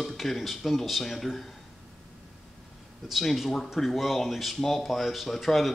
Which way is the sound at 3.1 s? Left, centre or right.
Centre.